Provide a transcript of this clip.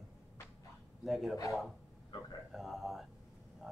-1. Okay.